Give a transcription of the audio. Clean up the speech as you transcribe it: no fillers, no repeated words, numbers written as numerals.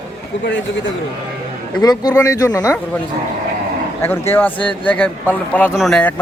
কুরবানির যোগিতা করুন। এগুলো কোরবানির জন্য না? কোরবানির জন্য। এখন কেউ আছে দেখে পালার জন্য নেয়। এক।